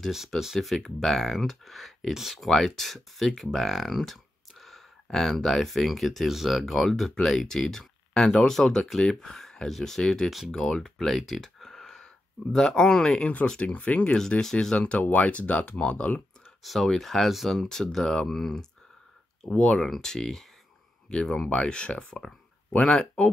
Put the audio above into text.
This specific band, it's quite thick band, and I think it is gold plated. And also the clip, as you see it, it's gold plated. The only interesting thing is this isn't a white dot model, so it hasn't the warranty given by Sheaffer. When I